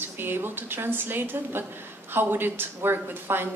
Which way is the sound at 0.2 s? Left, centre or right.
Right.